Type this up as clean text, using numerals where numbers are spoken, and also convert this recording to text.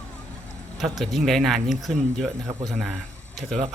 ถ้าเกิดยิ่งไลฟ์นานยิ่งขึ้นเยอะนะครับโฆษณา ถ้าเกิดว่า